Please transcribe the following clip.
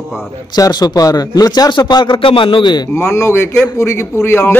पार। 400 पार, मतलब 400 पार करके मानोगे? मानोगे के पूरी की पूरी आओ।